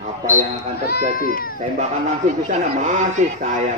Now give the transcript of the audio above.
Apa yang akan terjadi? Tembakan langsung di sana masih sayang.